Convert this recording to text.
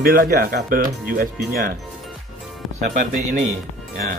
Ambil aja kabel USB-nya seperti ini ya.